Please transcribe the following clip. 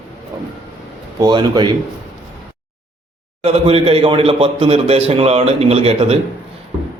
പോകാനും കഴിയും. അതൊക്കെ കഴിക്കാൻ വേണ്ടിയുള്ള 10 നിർദ്ദേശങ്ങളാണ് നിങ്ങൾ കേട്ടത്.